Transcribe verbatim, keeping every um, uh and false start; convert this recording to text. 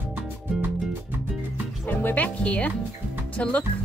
And we're back here to look.